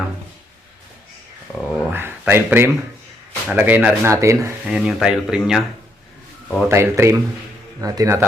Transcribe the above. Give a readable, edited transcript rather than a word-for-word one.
Oh, tile frame. Nalagay na rin natin. Ayan yung tile frame niya. O tile trim na tinatawag.